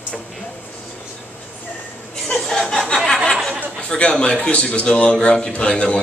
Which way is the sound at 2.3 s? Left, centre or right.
Centre.